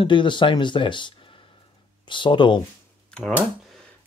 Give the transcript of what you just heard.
To do the same as this. Sod all. All right.